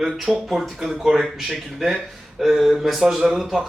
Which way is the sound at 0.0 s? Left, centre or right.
Centre.